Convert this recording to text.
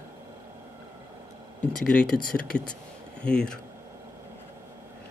Integrated circuit here.